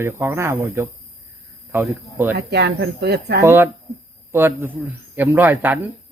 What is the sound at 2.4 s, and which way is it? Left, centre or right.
Speech, right.